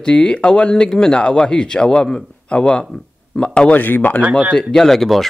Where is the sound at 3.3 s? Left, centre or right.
Centre.